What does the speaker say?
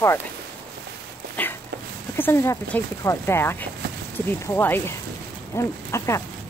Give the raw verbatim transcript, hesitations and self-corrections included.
Cart. Because I didn't have to take the cart back to be polite. And I've got